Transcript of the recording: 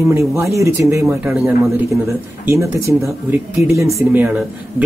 വലിയൊരു ചിന്തയുമായിട്ടാണ് ഞാൻ വന്നിരിക്കുന്നത്. ഇന്നത്തെ ചിന്ത ഒരു കിടിലൻ സിനിമയാണ്.